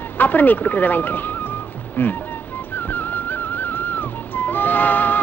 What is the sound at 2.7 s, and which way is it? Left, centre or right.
Music, left.